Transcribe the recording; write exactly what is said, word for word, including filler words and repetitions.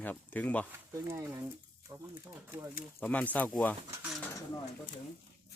ครับ ถึงบ่ ตัวใหญ่นั่นประมาณเท่ากลัวอยู่ ประมาณเศร้ากลัวา ตัวน้อยก็ถึง